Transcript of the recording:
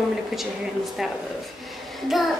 Want me to put your hair in the style of? The